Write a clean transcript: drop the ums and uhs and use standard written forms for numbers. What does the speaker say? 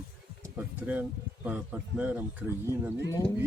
партнерам, країнам, які